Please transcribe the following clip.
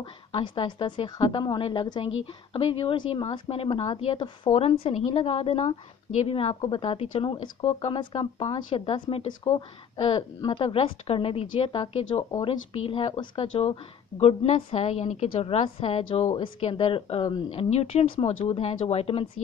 आहिस्ता आहिस्ता से ख़त्म होने लग जाएंगी। अभी व्यूअर्स ये मास्क मैंने बना दिया तो फ़ौरन से नहीं लगा देना, ये भी मैं आपको बताती चलूँ। इसको कम अज़ कम 5 या 10 मिनट इसको मतलब रेस्ट करने दीजिए, ताकि जो ऑरेंज पील है उसका जो गुडनेस है, यानी कि जो रस है, जो इसके अंदर न्यूट्रिएंट्स मौजूद हैं, जो विटामिन सी।